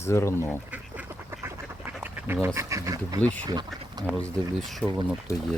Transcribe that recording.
Зерно. Зараз підійду ближче, роздивлюсь, що воно то є.